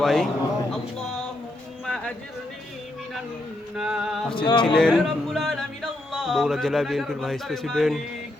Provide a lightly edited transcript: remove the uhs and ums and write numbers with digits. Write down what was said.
সবাই উপস্থিত ছিলেন বগুড়া জেলা বিএনপির ভাইস প্রেসিডেন্ট।